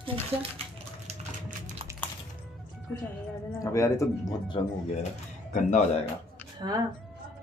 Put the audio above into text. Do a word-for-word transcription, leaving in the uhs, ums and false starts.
अच्छा, कुछ आगे। अब यार ये तो बहुत रंग हो गया है, गंदा हो जाएगा। हाँ।